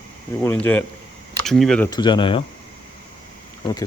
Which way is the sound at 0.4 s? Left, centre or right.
Centre.